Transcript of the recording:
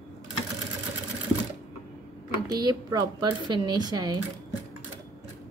ताकि ये proper finish आए।